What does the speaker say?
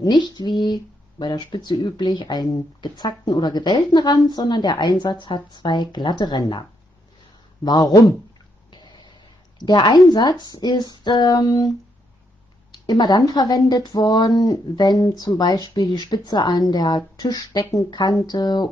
Nicht wie bei der Spitze üblich einen gezackten oder gewellten Rand, sondern der Einsatz hat zwei glatte Ränder. Warum? Der Einsatz ist immer dann verwendet worden, wenn zum Beispiel die Spitze an der Tischdeckenkante